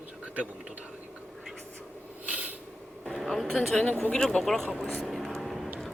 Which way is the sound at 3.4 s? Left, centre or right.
Centre.